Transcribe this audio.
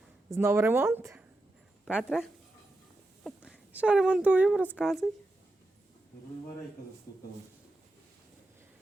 Знову ремонт? Петре? Що ремонтуємо, розказуй. Рульова рейка застукала.